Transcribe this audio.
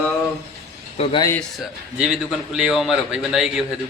તો ગાઈસ, જેવી દુકાન ખુલી એવો અમારો ભાઈબંધ આવી ગયો છે.